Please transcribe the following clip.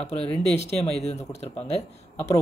அப்புறம் 2 HDMI இது வந்து கொடுத்துருப்பாங்க. அப்புறம்.